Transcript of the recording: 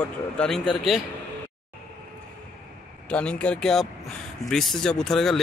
Turning करके आप bridge से जब उतरेगा।